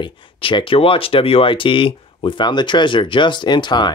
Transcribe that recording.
Check your watch, WIT. We found the treasure just in time.